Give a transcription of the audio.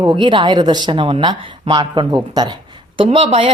ಹೋಗಿ ರಾಯರ ದರ್ಶನವನ್ನು ಮಾಡ್ಕೊಂಡು ಹೋಗ್ತಾರೆ. ತುಂಬ ಭಯ.